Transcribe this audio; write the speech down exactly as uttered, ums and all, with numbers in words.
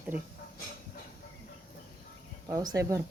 तरी पाऊस आहे भरपूर.